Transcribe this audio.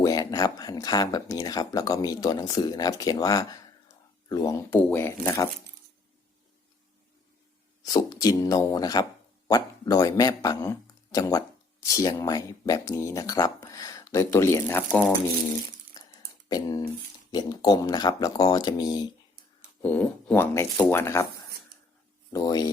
แหวนนะครับ หันข้างแบบนี้นะครับ แล้วก็มีตัวหนังสือนะครับ เขียนว่า หลวงปู่แหวนนะครับ สุจินโนนะครับ วัดดอยแม่ปังจังหวัดเชียงใหม่แบบนี้นะครับ โดยตัวเหรียญนะครับก็มี เป็นเหรียญกลมนะครับ แล้วก็จะมี หูห่วงในตัวนะครับ โดย